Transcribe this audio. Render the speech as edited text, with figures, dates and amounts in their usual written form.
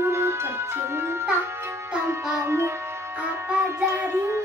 Guru tercinta, tanpamu apa jadinya?